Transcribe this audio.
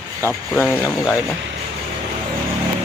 Cup করে নিলাম গাড়িটা।